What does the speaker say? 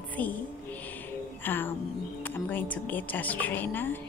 See, I'm going to get a strainer.